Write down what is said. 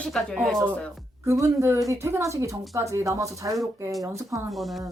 시까지 열려 있었어요. 그분들이 퇴근하시기 전까지 남아서 자유롭게 연습하는 거는.